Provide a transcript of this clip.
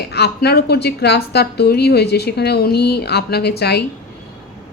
আপনার ওপর যে ক্রাশ তার তৈরি হয়েছে, সেখানে উনি আপনাকে চাই।